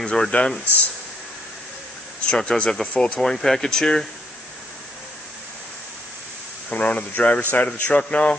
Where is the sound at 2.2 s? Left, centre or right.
Centre.